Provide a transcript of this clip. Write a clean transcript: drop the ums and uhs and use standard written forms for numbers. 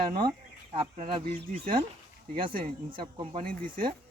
আপনারা বীজ দিছেন, ঠিক আছে, ইনসাফ কোম্পানি দিছে।